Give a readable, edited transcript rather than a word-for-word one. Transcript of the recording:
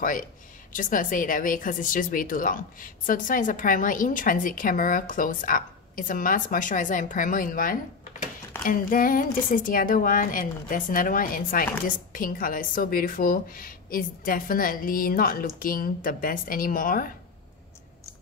Call it. Just gonna say it that way because it's just way too long. So this one is a primer in transit camera close up. It's a mask, moisturizer and primer in one. And then this is the other one, and there's another one inside. This pink color is so beautiful. It's definitely not looking the best anymore.